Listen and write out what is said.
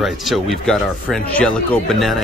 Right, so we've got our Frangelico banana